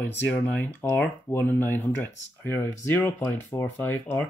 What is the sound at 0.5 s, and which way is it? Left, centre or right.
Speech, left.